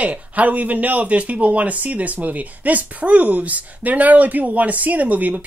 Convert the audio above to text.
How do we even know if there's people who want to see this movie? This proves there are not only people who want to see the movie, but